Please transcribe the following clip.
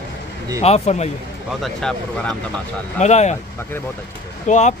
जी। आप फरमाइए। बहुत अच्छा प्रोग्राम था माशाअल्लाह, मज़ा आया। बकरे बहुत अच्छे थे। तो आप।